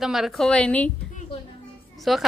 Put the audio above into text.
તમારે ખવાય નહીં. ચોખા.